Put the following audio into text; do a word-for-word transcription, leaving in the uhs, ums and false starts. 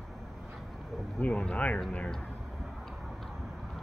A little glue on the iron there.